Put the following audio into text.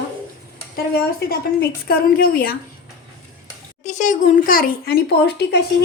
तर व्यवस्थित आपण मिक्स करून घेऊया. अतिशय गुणकारी आणि पौष्टिक अशी.